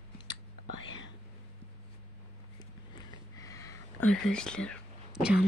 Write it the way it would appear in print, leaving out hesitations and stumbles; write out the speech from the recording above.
Ay. Arkadaşlar, canlı.